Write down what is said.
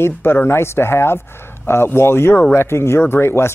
But are nice to have while you're erecting your Great Western.